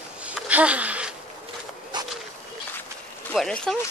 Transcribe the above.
Bueno, estamos.